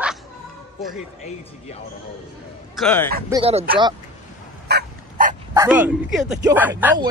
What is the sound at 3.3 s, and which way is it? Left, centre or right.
Speech, centre.